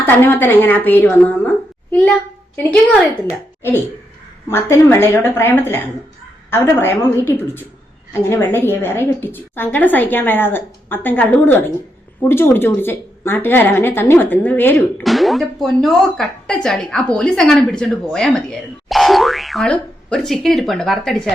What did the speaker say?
തണ്ണിമത്തൻ എങ്ങനെ ആ പേര് വന്നതെന്ന്? ഇല്ല, എനിക്കെങ്ങും അറിയത്തില്ല. എടി, മത്തനും വെള്ളരിയുടെ പ്രേമത്തിലായിരുന്നു. അവരുടെ പ്രേമം വീട്ടിൽ പിടിച്ചു. അങ്ങനെ വെള്ളരിയെ വേറെ കെട്ടിച്ചു. സങ്കടം സഹിക്കാൻ മേലാതെ മത്തൻ കള്ളുകൂടി തുടങ്ങി. കുടിച്ചു കുടിച്ചു കുടിച്ച് നാട്ടുകാരവനെ തണ്ണിമത്തനെന്ന് പേര് വിട്ടു. എന്റെ പൊന്നോ, കട്ട ചളി. ആ പോലീസ് എങ്ങാനും പിടിച്ചോണ്ട് പോയാ മതിയായിരുന്നു. മാളു, ഒരു ചിക്കൻ ഇരിപ്പുണ്ട്, വറുത്തടിച്ചാ.